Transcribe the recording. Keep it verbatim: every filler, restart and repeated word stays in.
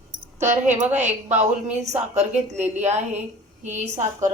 तर हे बघा, एक बाऊल मी साखर घेतलेली आहे. ही साखर.